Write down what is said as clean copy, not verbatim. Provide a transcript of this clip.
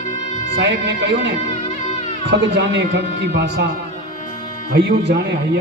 સાહેબને કહ્યું ને, ખગ જાને ખગ કી ભાષા, હૈયું જાણે હૈયા.